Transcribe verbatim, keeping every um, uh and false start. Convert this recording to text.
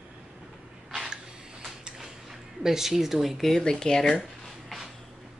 But she's doing good. Look at her.